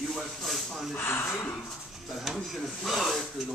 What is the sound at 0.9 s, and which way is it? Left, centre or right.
Speech, left.